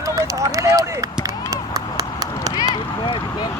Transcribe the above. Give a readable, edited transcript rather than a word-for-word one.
ลงไปสอดให้เร็วดิ เลยพี่เบิร์ด